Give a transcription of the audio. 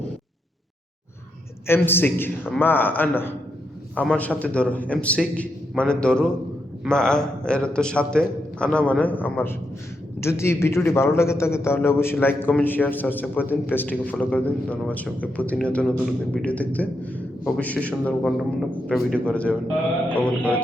এমসিক মা আনা, আমার সাথে ধরো। এমসিক মানে ধরো, মা এর তো সাথে, আনা মানে আমার। যদি ভিডিওটি ভালো লাগে থাকে তাহলে অবশ্যই like, comment, share, subscribe করে দিন, পেজটিকে ফলো করে দিন। ধন্যবাদ সবকে। প্রতিনিয়ত নতুন নতুন ভিডিও দেখতে অবশ্যই সুন্দর গঠনমূলক একটা ভিডিও করে যাবেন, কমেন্ট করে।